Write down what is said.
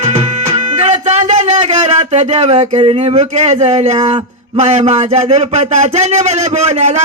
गडचांद नगरात देव करणे भुके झाल्या, माय माझ्या दुर्पताच्या निवड बोलायला.